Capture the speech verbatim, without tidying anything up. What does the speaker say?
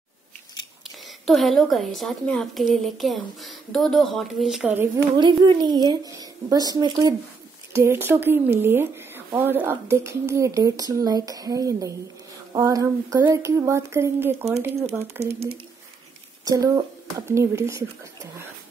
तो hello guys, आज मैं आपके लिए लेके आया हूँ दो दो हॉट व्हील्स का रिव्यू। रिव्यू नहीं है, बस मेरे को ये डेढ़ सौ की मिली है और आप देखेंगे ये डेढ़ सौ लाइक है या नहीं। और हम कलर की भी बात करेंगे, क्वालिटी की भी बात करेंगे। चलो अपनी वीडियो शुरू करते हैं।